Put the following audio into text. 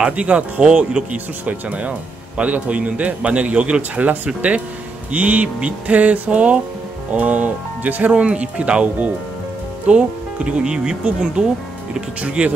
마디가 더 이렇게 있을 수가 있잖아요. 마디가 더 있는데 만약에 여기를 잘랐을 때 이 밑에서 이제 새로운 잎이 나오고, 또 그리고 이 윗부분도 이렇게 줄기에서.